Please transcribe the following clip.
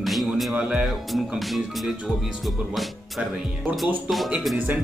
नहीं होने वाला है उन कंपनीज के लिए जो अभी इसके ऊपर वर्क कर रही हैं। और दोस्तों एक रिसेंट